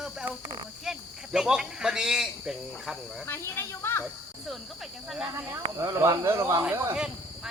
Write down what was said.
ไปเอาถูกมาเทียน เดี๋ยวบอกวันนี้ เป็นขั้นนะ มาฮีได้อยู่บ่ ศูนย์ก็ไปจังซั่นแล้ว เออระวังเด้อระวังเด้อ มา